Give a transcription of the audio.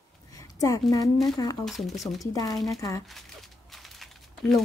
จากนั้นนะคะเอาส่วนผสมที่ได้นะคะ ลง